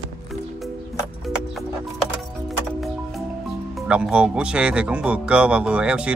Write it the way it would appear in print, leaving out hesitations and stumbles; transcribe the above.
Đồng hồ của xe thì cũng vừa cơ và vừa LCD.